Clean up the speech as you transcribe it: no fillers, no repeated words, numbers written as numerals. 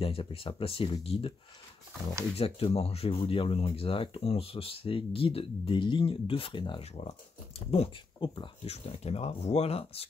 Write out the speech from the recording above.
Ils appellent ça placer le guide. Alors exactement, je vais vous dire le nom exact. 11C, guide des lignes de freinage. Voilà. Donc, hop là, j'ai shooté la caméra. Voilà ce